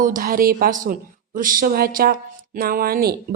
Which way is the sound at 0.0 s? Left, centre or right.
Right.